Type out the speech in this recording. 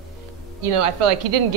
You know, I felt like he didn't